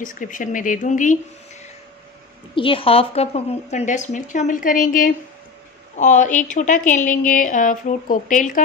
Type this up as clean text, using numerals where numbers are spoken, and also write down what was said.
Description में दे दूँगी। ये हाफ कप हम कंडेंस्ड मिल्क शामिल करेंगे और एक छोटा कैन लेंगे फ्रूट कॉकटेल का।